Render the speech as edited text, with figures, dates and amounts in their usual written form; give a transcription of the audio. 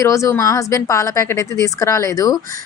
ఈరోజు మా హస్బెండ్ పాల ప్యాకెట్ అయితే తీసుకురాలేదు.